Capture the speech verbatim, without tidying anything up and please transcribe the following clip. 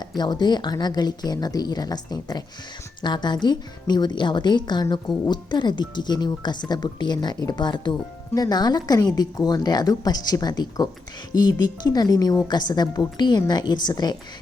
ಯಾವುದೇ ಹಣ ಗಳಿಕೆ ಅನ್ನೋದು ಇರಲ್ಲ ಸ್ನೇಹಿತರೆ. ಹಾಗಾಗಿ ನೀವು ಯಾವುದೇ ಕಾರಣಕ್ಕೂ ಉತ್ತರ ದಿಕ್ಕಿಗೆ ನೀವು ಕಸದ ಬುಟ್ಟಿಯನ್ನು ಇಡಬಾರ್ದು. ಇನ್ನು ನಾಲ್ಕನೇ ದಿಕ್ಕು ಅಂದರೆ ಅದು ಪಶ್ಚಿಮ ದಿಕ್ಕು. ಈ ದಿಕ್ಕಿನಲ್ಲಿ ನೀವು ಕಸದ ಬುಟ್ಟಿಯನ್ನು ಇರಿಸಿದ್ರೆ.